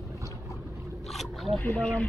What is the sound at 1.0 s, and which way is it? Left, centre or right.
Boat, centre.